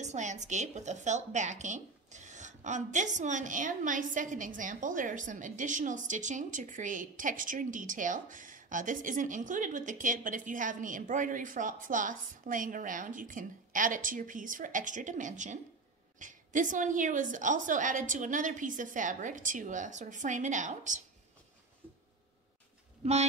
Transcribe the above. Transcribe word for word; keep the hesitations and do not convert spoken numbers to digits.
This landscape with a felt backing. On this one and my second example, there are some additional stitching to create texture and detail. Uh, this isn't included with the kit, but if you have any embroidery floss laying around, you can add it to your piece for extra dimension. This one here was also added to another piece of fabric to uh, sort of frame it out. My